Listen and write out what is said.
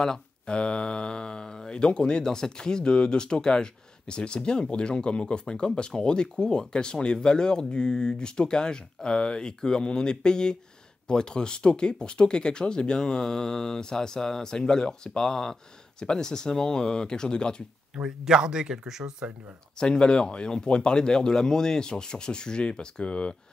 Pas là. Et donc on est dans cette crise de stockage. Mais c'est bien pour des gens comme Mokov.com parce qu'on redécouvre quelles sont les valeurs du stockage et qu'à un moment donné, payer pour être stocké, pour stocker quelque chose, eh bien, ça a une valeur. C'est pas nécessairement quelque chose de gratuit. Oui, garder quelque chose, ça a une valeur. Ça a une valeur. Et on pourrait parler d'ailleurs de la monnaie sur ce sujet parce que